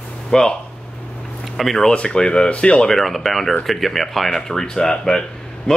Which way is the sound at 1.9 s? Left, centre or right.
Centre.